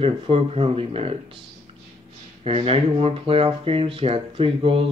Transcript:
4 penalty minutes. In 91 playoff games, he had 3 goals,